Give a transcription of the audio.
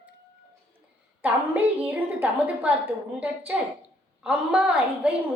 தம்மில் இருந்து தமது பார்த்து உண்டற்றல் அம்மா அறிவை.